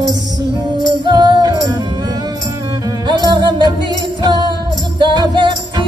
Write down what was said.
Souvent. Alors méfie-toi, je t'avertis.